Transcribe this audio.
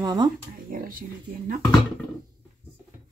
ماما. ها هي العجينة ديالنا.